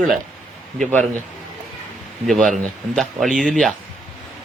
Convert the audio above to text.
இங்கே பாருங்க, இங்கே பாருங்க, இந்த வழி இது இல்லையா?